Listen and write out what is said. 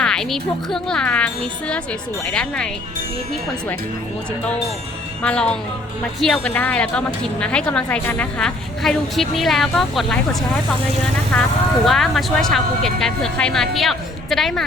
ายมีพวกเครื่องราง มีเสื้อสวยๆ ด้านใน มีพี่คนสวยขายโมจิโต้ มาลองมาเที่ยวกันได้แล้วก็มากินมาให้กำลังใจกันนะคะ ใครดูคลิปนี้แล้วก็กดไลค์กดแชร์ให้ปองเยอะๆนะคะถือว่ามาช่วยชาวภูเก็ตกันเผื่อใครมาเที่ยวจะได้มา